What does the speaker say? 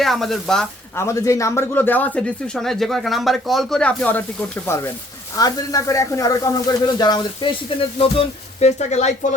আমাদের বা আমাদের যেই নাম্বারগুলো দেওয়া আছে ডিসক্রিপশনে, যে কোনো একটা নাম্বারে কল করে আপনি অর্ডারটি করতে পারবেন। আর যদি না করে এখনই অর্ডার কনফার্ম করে ফেলুন। যারা আমাদের পেজটিতে নতুন, পেজটাকে লাইক ফলো।